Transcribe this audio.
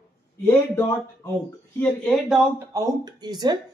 A dot out. Here A dot out is a